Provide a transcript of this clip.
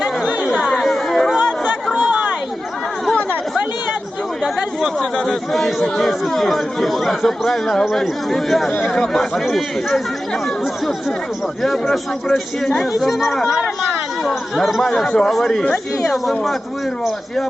Скотина! Рот закрой! Вон, вали отсюда, козел! Тише, тише, тише, тише. Он все правильно говорит. Я прошу прощения за мат. Нормально. Нормально все говори. За мат вырвалось. Я